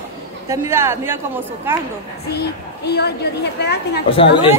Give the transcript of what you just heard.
Usted mira como socando. Sí, y yo dije, pegaste en O sea,